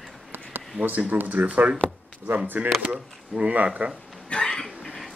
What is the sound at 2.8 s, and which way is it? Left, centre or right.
Speech, right.